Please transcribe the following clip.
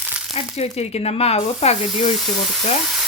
അടിച്ചു വെച്ചിരിക്കുന്ന മാവ് പകുതി ഒഴിച്ചു കൊടുക്കുക.